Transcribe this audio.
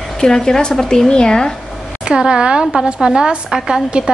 Kira-kira seperti ini ya. Sekarang panas-panas akan kita